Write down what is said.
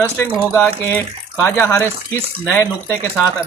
Interesting होगा कि ख्वाजा हारिस किस नए नुक्ते के साथ।